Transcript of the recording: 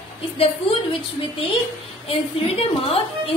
Is the food which we take in through the mouth.